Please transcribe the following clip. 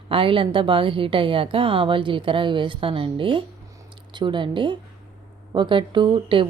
Oil అంతా బాగా heat అయ్యాక ఆవాలు, జీలకర్ర అవి వేస్తానండి. చూడండి, ఒక 2 టేబుల్.